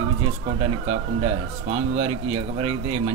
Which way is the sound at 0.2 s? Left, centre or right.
Centre.